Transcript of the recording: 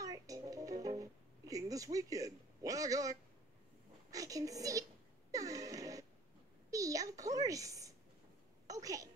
Art. This weekend. Well, go. I can see it. Of course. Okay.